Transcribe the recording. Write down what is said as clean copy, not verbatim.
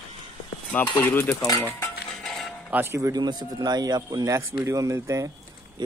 मैं आपको ज़रूर दिखाऊंगा। आज की वीडियो में सिर्फ इतना ही, आपको नेक्स्ट वीडियो में मिलते हैं।